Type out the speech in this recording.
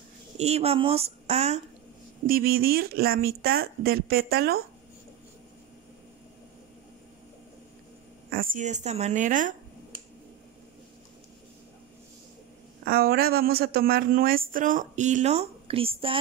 Y vamos a dividir la mitad del pétalo, así de esta manera. Ahora vamos a tomar nuestro hilo cristal.